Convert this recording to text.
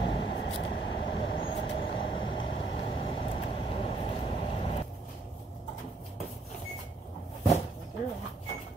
Girl.